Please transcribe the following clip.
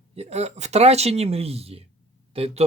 Втрачені мрії.